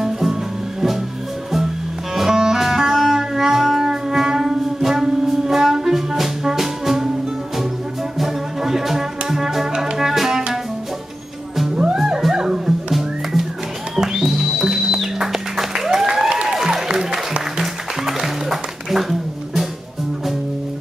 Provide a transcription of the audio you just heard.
Oh yeah.